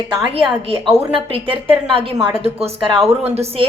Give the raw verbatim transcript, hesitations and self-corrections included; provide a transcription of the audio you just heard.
ತಾಯಿಯಾಗಿ ಅವ್ರನ್ನ ಪ್ರೀತ್ಯರ್ಥರನ್ನಾಗಿ ಮಾಡೋದಕ್ಕೋಸ್ಕರ ಅವರು ಒಂದು ಸೇವೆ.